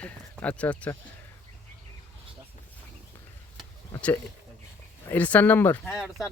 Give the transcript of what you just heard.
আচ্ছা আচ্ছা আচ্ছা, এটা 4 নম্বর। হ্যাঁ, এটা 4।